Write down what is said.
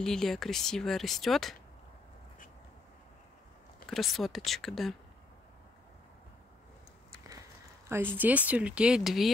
Лилия красивая растет. Красоточка, да. А здесь у людей две.